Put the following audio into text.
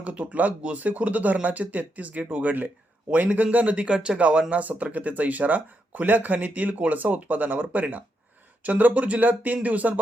तुटला. गोसेखुर्द धरणाचे 33 गेट उघडले. वैनगंगा नदीकाठच्या गावांना सतर्कतेचा इशारा. खुल्या खाणीतील कोळसा उत्पादनावर परिणाम. चंद्रपूर जिल्ह्यात 3 दिवसांपासून.